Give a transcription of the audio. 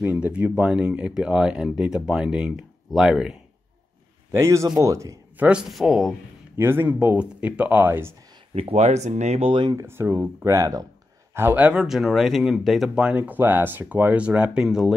The ViewBinding API and data binding library. The usability. First of all, using both APIs requires enabling through Gradle. However, generating a data binding class requires wrapping the